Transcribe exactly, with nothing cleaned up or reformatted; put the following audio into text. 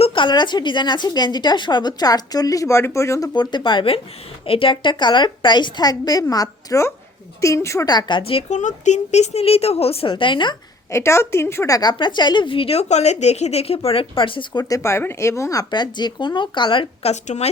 Colour আছে, design আছে। গেঞ্জিটা সর্বোচ্চ আটচল্লিশ বডি পর্যন্ত পড়তে পারবেন। এটা একটা কালার, প্রাইস থাকবে মাত্র তিনশো টাকা। যে কোনো তিন পিস নিলেই তো হোলসেল, তাই না? এটাও তিনশো টাকা। আপনারা চাইলে ভিডিও কলে দেখে দেখে প্রোডাক্ট পারচেস করতে পারবেন এবং আপনারা যে কোনো কালার কাস্টমাইজ।